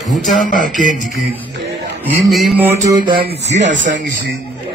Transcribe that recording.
Guta makendikendi, imi motodanidzira sanction.